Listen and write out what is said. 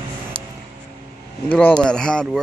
Look at all that hard work.